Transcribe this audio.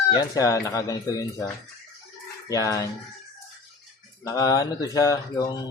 Yan siya, nakaganito yun siya. Yan. Naka ano to siya, yung